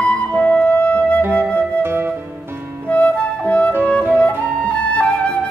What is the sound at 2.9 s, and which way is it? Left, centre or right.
Music, left.